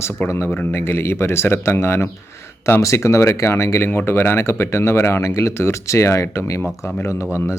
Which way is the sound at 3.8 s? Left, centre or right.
Left.